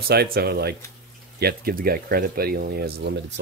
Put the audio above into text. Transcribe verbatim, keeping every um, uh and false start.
Website, so like you have to give the guy credit, but he only has a limited